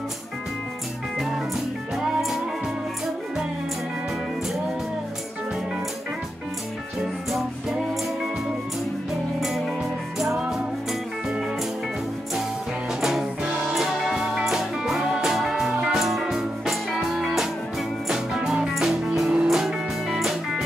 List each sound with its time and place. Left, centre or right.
2.0 s music: centre
9.4 s music: centre
13.0 s music: centre